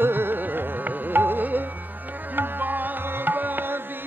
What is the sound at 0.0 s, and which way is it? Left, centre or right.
Music, right.